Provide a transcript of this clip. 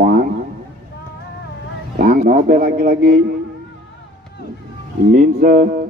Lang Nope lagi-lagi. Minse.